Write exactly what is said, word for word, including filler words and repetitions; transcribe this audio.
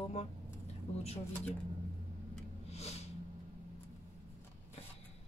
Дома в лучшем виде.